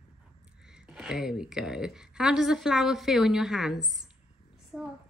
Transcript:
There we go. How does the flower feel in your hands? Soft.